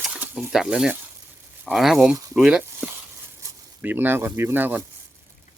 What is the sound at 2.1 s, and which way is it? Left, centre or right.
Speech, right.